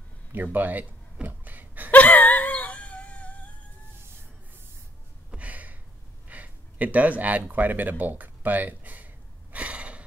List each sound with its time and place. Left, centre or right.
0.3 s speech: right
1.2 s gasp: right
1.9 s a sound: left
5.3 s a sound: right
6.2 s speech: right
8.0 s gasp: right